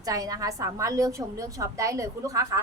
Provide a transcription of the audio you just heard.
ใจนะคะ สามารถเลือกชมเลือกช็อปได้เลยคุณลูกค้าคะ